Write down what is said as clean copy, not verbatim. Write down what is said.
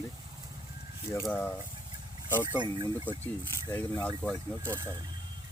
ఈ యొక్క ప్రభుత్వం ముందుకొచ్చి రైతులను ఆదుకోవాల్సిందిగా కోరుతారు.